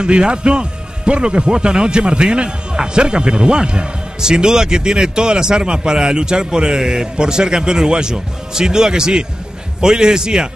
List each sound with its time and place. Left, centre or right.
0.0 s speech: right